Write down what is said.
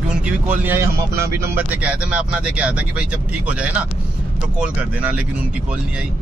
उनकी भी कॉल नहीं आई। हम अपना भी नंबर दे के आए थे, मैं अपना दे के आया था कि भाई जब ठीक हो जाए ना तो कॉल कर देना, लेकिन उनकी कॉल नहीं आई।